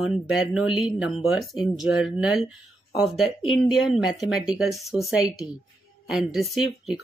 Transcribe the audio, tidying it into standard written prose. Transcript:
On Bernoulli numbers in Journal of the Indian Mathematical Society and received.